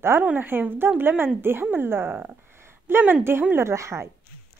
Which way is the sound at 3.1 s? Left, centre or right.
Right.